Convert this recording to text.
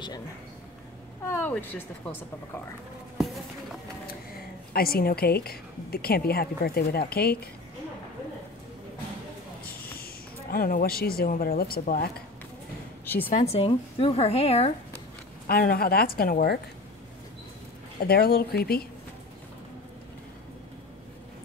Oh, it's just a close-up of a car. I see no cake. It can't be a happy birthday without cake. I don't know what she's doing, but her lips are black. She's fencing through her hair. I don't know how that's going to work. They're a little creepy.